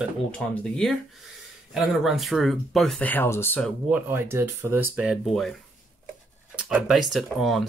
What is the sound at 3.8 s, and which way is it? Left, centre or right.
Speech, centre.